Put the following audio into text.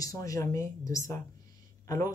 Jamais de ça. Alors,